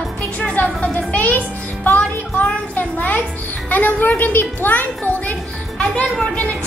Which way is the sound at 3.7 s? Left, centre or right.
Left.